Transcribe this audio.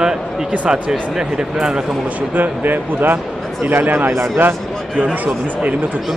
2 saat içerisinde hedeflenen rakam ulaşıldı ve bu da ilerleyen aylarda görmüş olduğunuz elimde tuttuğum.